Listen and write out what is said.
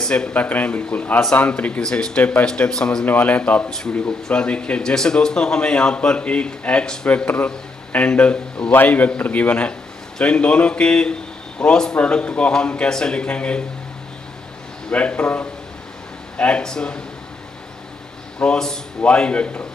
कैसे पता करें, बिल्कुल आसान तरीके से step by step समझने वाले हैं, तो आप इस वीडियो को पूरा देखिए। जैसे दोस्तों हमें यहाँ पर एक x vector and y vector given है, तो इन दोनों के क्रॉस प्रोडक्ट को हम कैसे लिखेंगे, vector x cross y vector.